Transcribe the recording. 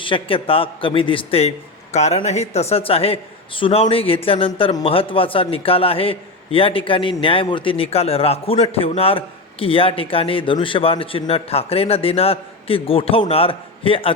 शक्यता कमी दिसते. कारणही तसंच आहे. सुनावणी घेतल्यानंतर महत्त्वाचा निकाल आहे. या ठिकाणी न्यायमूर्ती निकाल राखून ठेवणार की या ठिकाणी धनुष्यबाण चिन्ह ठाकरेंना देणार की गोठवणार हे.